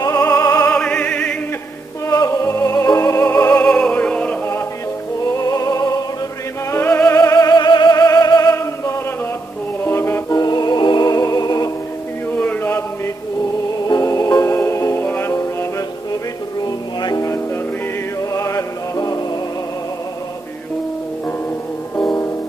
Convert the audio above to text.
Darling, though your heart is cold, remember not so long ago you loved me too and promised to be true, my country, I love you so.